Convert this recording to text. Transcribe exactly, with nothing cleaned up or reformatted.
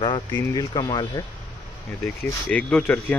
तीन रील का माल है। ये देखिए एक दो चरखियाँ।